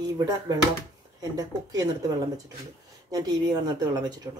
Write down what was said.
ഇവിടെ വെള്ളം, എന്റെ കുക്ക് ചെയ്യുന്നിടത്ത് വെള്ളം വെച്ചിട്ടുണ്ട്. ഞാൻ TV കാണുന്നിടത്ത് വെള്ളം വെച്ചിട്ടുണ്ട്.